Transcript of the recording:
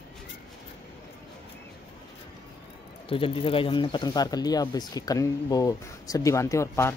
तो जल्दी से गाइस हमने पतंग पार कर लिया। अब इसकी वो सद्दी बांधते हैं और पार।